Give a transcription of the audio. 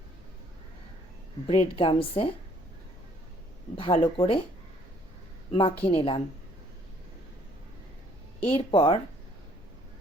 Bread গামসে ভালো করে মাখিয়ে নিলাম। এরপর।